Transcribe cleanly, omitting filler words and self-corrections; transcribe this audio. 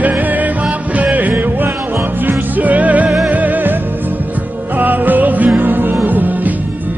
Game I play when I want to say I love you.